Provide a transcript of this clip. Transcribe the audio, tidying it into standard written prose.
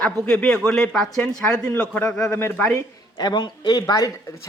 আপুকে বিয়ে করলে পাচ্ছেন 3.5 লক্ষ টাকা দামের বাড়ি এবং এই বাড়ির।